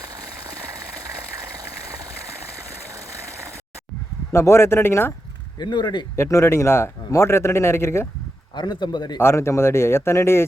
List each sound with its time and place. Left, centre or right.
2.9 s a sound: right
4.3 s a man's voice: left
5.5 s speech: left
6.1 s a man's voice: left
8.5 s a man's voice: left
9.1 s a man's voice: left